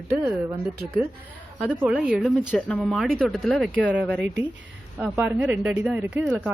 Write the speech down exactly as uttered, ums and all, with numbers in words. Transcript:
வந்துட்டுருக்கு. அது போல் எலுமிச்சை நம்ம மாடி தோட்டத்தில் வைக்கிற வெரைட்டி பாருங்கள், ரெண்டு அடி தான் இருக்குது. இதில்.